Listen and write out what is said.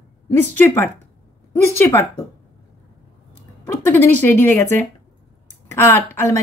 নিশ্চয়ই পারতো, নিশ্চয়ই পারতো। প্রত্যেকটা জিনিস রেডি হয়ে গেছে, খাট, আলমারি।